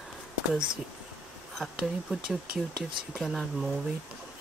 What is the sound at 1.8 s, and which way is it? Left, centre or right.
Speech, centre.